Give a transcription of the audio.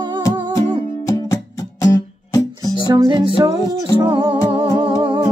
Something so strong.